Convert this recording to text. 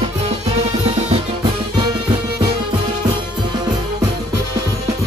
(no speech)